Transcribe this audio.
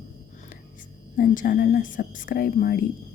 ನನ್ನ ಚಾನಲ್ನ ಸಬ್ಸ್ಕ್ರೈಬ್ ಮಾಡಿ.